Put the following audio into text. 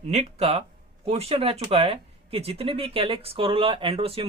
NEET का question रह चुका है कि जितने भी calyx, Corolla, androecium,